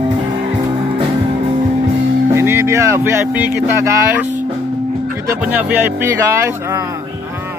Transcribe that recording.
Ini dia VIP kita guys. Kita punya VIP guys.